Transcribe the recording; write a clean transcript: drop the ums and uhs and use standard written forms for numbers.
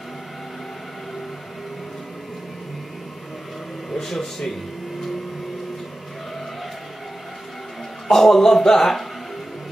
We shall see. Oh, I love that!